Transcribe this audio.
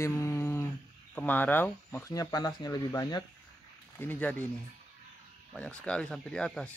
Kemarau, maksudnya panasnya lebih banyak. Ini jadi ini banyak sekali sampai di atas.